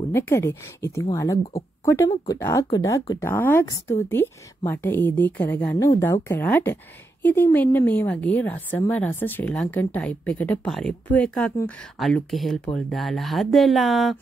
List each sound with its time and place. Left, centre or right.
0.1 s a woman's voice: centre